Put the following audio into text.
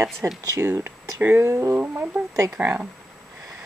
Cats had chewed through my birthday crown.